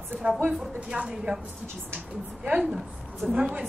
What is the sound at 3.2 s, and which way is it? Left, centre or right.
Speech, right.